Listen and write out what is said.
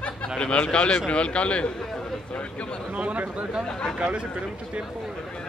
Primero el cable, primero el cable. No, el cable se pierde mucho tiempo, güey.